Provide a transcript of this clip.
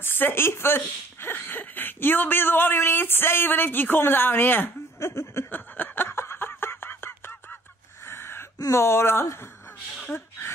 Saving. You'll be the one who needs saving if you come down here. Moron.